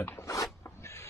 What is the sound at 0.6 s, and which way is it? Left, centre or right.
Rub, left.